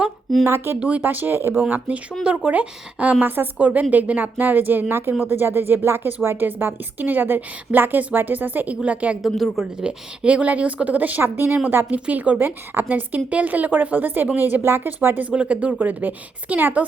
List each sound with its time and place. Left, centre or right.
0.4 s speech: right
0.8 s a woman's voice: right
2.2 s a woman's voice: right
4.9 s a woman's voice: right
9.2 s a woman's voice: centre
9.8 s a woman's voice: right
11.2 s speech: right
11.9 s a woman's voice: right
12.4 s a woman's voice: right
15.3 s a woman's voice: right